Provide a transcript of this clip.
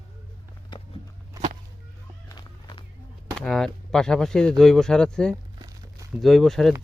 আর পাশাপাশি যে জৈব সার আছে, জৈব সারের।